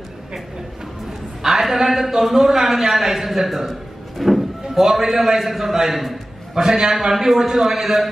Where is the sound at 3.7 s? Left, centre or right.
Centre.